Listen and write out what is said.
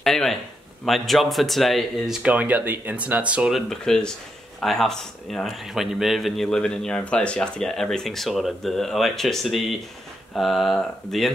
Anyway, my job for today is go and get the internet sorted because I have to, you know, when you move and you're living in your own place, you have to get everything sorted. The electricity, the